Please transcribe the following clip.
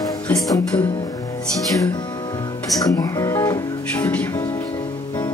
Reste un peu, si tu veux, parce que moi, je veux bien.